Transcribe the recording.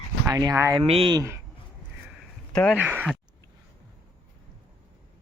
आणि हाय मी. तर.